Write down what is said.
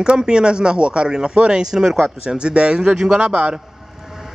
Em Campinas, na rua Carolina Florence, número 410, no Jardim Guanabara.